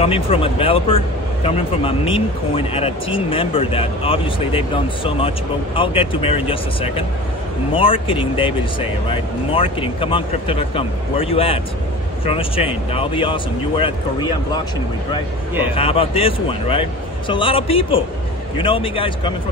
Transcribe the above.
Coming from a developer, coming from a meme coin at a team member that obviously they've done so much, but I'll get to Mary in just a second. Marketing, David is saying, right? Marketing, come on, Crypto.com, where you at? Cronos Chain, that'll be awesome. You were at Korean Blockchain Week, right? Yeah. Well, how about this one, right? So a lot of people, you know me guys, coming from